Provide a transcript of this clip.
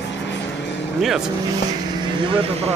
Нет, не в этот раз.